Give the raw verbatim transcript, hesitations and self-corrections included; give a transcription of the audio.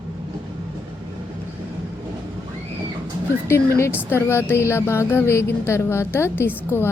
Fifteen minutes తర్వాత ఇలా బాగా వేగిన తర్వాత తీసుకోవాలి.